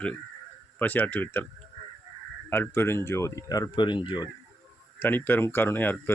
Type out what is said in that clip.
பசியாற்றுவித்தல். அருட்பெருஞ்சோதி அருட்பெருஞ்சோதி. தனிப்பெரும் கருணை.